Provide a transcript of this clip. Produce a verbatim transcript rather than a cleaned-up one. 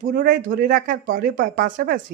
পুনরায় ধরে রাখার পরে পাশাপাশি।